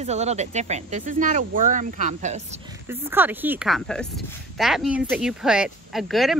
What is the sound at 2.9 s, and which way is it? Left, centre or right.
Speech, centre.